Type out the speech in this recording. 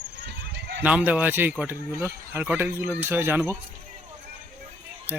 নাম দেওয়া আছে এই কটেজগুলোর। আর কটেজগুলোর বিষয়ে জানবো।